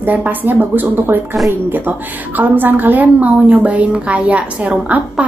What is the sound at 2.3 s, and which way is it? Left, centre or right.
A woman's voice, right.